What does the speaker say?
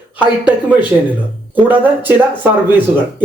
Hi tech മെഷീനുകൾ, കൂടാതെ ചില സർവീസുകൾ.